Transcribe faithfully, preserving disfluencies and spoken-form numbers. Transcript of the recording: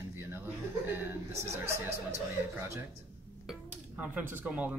Vianello, and this is our C S one twenty-eight project. I'm Francisco Maldonado.